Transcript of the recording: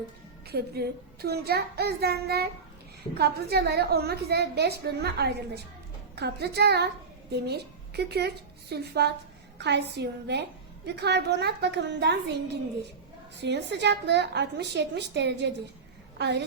Köprü, Tunca, Özdenler kaplıcaları olmak üzere 5 bölüme ayrılır. Kaplıcalar demir, kükürt, sülfat, kalsiyum ve bikarbonat bakımından zengindir. Suyun sıcaklığı 60-70 derecedir. Ayrıca